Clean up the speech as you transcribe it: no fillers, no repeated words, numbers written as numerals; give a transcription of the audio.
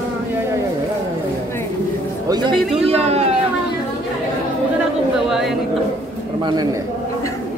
Ya. Oh iya, itu ya. Bukan aku bawa yang hitam. Permanen ya?